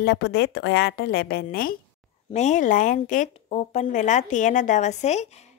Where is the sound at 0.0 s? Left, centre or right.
Left.